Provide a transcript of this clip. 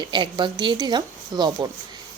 এক ভাগ দিয়ে দিলাম লবণ।